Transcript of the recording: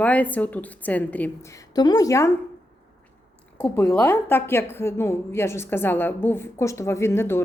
Отут в центрі. Тому я купила, так як, ну, я вже сказала, коштував він недорого.